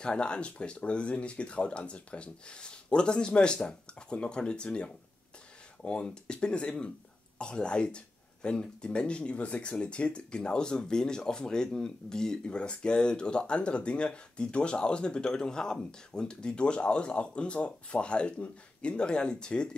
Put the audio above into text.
Keiner anspricht oder sich nicht getraut anzusprechen oder das nicht möchte aufgrund einer Konditionierung. Und ich bin es eben auch leid, wenn die Menschen über Sexualität genauso wenig offen reden wie über das Geld oder andere Dinge, die durchaus eine Bedeutung haben und die durchaus auch unser Verhalten in der Realität.